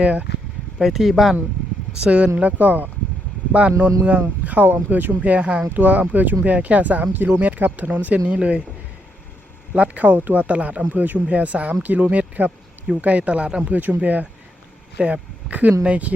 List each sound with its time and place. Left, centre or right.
0.0 s speech: right
0.8 s speech: centre
2.0 s speech: right
4.4 s speech: right
5.6 s speech: right
9.7 s speech: right